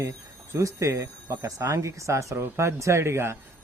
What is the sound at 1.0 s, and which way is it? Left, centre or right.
Speech, right.